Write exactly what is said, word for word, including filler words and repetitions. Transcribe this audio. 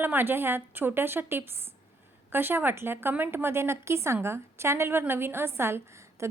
माझ्या ह्या छोट्याशा टिप्स कशा वाटल्या कमेंटमध्ये नक्की सांगा. चॅनलवर नवीन असाल तर.